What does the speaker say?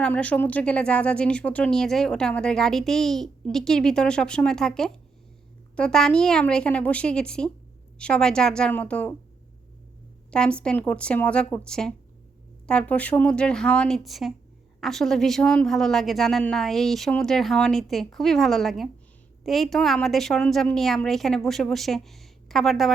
আমরা সমুদ্রে গেলে যা যা জিনিসপত্র নিয়ে যাই ওটা আমাদের গাড়িতেই ডিক্কির ভিতরে সবসময় থাকে। তো তা নিয়ে আমরা এখানে বসে গেছি, সবাই যার যার মতো টাইম স্পেন্ড করছে, মজা করছে, তারপর সমুদ্রের হাওয়া নিচ্ছে। আসলে ভীষণ ভালো লাগে জানেন না, এই সমুদ্রের হাওয়া নিতে খুবই ভালো লাগে। তো এই তো আমাদের সরঞ্জাম নিয়ে আমরা এখানে বসে বসে খাবার দাবার।